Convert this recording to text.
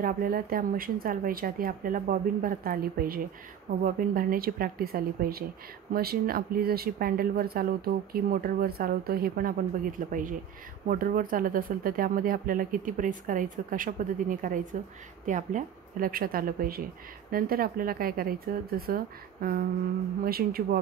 तर आपल्याला त्या मशीन चालवायच्या आधी आपल्याला बॉबिन भरता आली पाहिजे. मग बॉबिन भरण्याची प्रॅक्टिस आली पाहिजे. मशीन आपली जशी पॅन्डलवर चालवतो की मोटरवर चालवतो हे पण आपण बघितलं पाहिजे. मोटरवर चालत असेल तर त्यामध्ये आपल्याला किती प्रेस करायचं, कशा पद्धतीने करायचं ते आपल्या लक्षात आलं पाहिजे. नंतर आपल्याला काय करायचं, जसं मशीनची.